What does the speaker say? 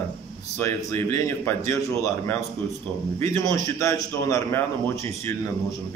В своих заявлениях поддерживал армянскую сторону. Видимо, он считает, что он армянам очень сильно нужен.